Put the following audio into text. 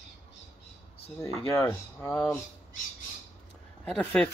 So there you go. Had a fair